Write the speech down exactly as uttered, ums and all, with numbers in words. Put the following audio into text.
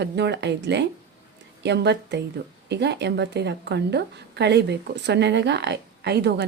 ಹದಿನೇಳು ಐದಲೇ ಎಂಬತ್ತೈದು. ಈಗ ಎಂಬತ್ತೈದು ಹಾಕ್ಕೊಂಡು ಕಳಿಬೇಕು. ಸೊನ್ನೆದಾಗ ಐ- ಐದು ಹೋಗಲ್ಲ.